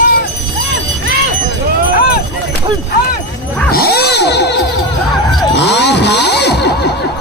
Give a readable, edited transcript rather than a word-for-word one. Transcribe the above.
ఆహా!